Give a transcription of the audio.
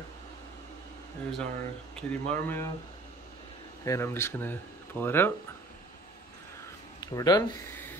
There's our kitty Marmu, and I'm just gonna pull it out. We're done.